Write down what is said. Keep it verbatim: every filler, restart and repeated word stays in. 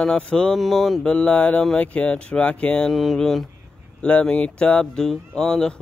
On a full moon, but light make it rock and run. Let me top do on the.